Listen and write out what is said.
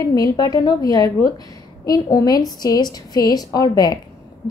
Male pattern of hair growth in women's chest, face or back.